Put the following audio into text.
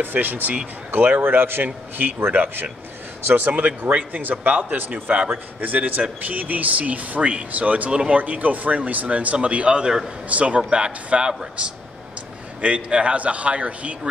Efficiency, glare reduction, heat reduction. So some of the great things about this new fabric is that it's a PVC free, so it's a little more eco-friendly than some of the other Silverbac fabrics. It has a higher heat